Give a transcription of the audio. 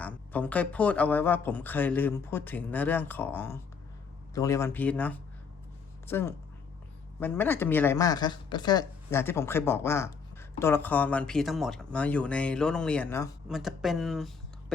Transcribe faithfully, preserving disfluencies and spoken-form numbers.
ผมเคยพูดเอาไว้ว่าผมเคยลืมพูดถึงในเรื่องของ โรงเรียนวันพีซเนาะ ซึ่ง มันไม่น่าจะมีอะไรมากครับ ก็แค่อย่างที่ผมเคยบอกว่าตัวละครวันพีซทั้งหมดมาอยู่ในรั้วโรงเรียนเนาะมันจะเป็น